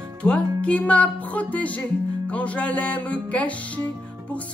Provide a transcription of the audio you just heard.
Toi qui m'as protégée quand j'allais me cacher pour.